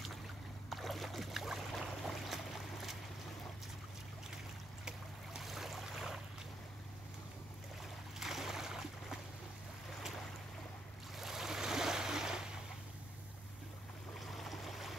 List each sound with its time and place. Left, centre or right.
0.7 s boat: centre
5.4 s a sound: centre
8.2 s boat: centre
11.1 s waves: centre
14.2 s boat: centre